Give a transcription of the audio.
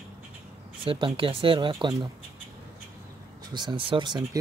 Sepan qué hacer, ¿verdad? Cuando su sensor se empieza.